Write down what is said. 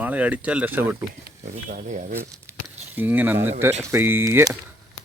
വാള അടിച്ചാൽ രക്ഷപ്പെട്ടു. ഇങ്ങനെ എന്നിട്ട് പെയ്യെ.